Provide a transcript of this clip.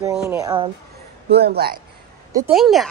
Green and blue and black. The thing that